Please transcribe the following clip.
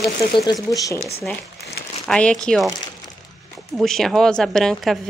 Essas outras buchinhas, né? Aí aqui, ó, buchinha rosa, branca,